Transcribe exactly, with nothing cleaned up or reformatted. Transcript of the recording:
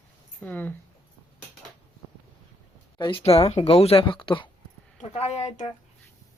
हम्म. काहीच ना, गहूच आहे फक्त. तर काय आहे तर?